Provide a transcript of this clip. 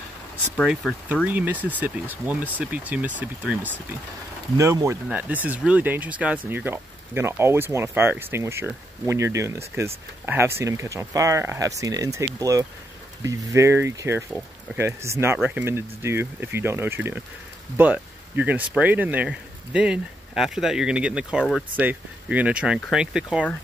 Spray for 3 Mississippis. 1 Mississippi, 2 Mississippi, 3 Mississippi. No more than that. This is really dangerous, guys, and you're gonna always want a fire extinguisher when you're doing this, because I have seen them catch on fire. I have seen an intake blow. Be very careful, okay? This is not recommended to do if you don't know what you're doing. But you're gonna spray it in there. Then after that, you're gonna get in the car where it's safe. You're gonna try and crank the car.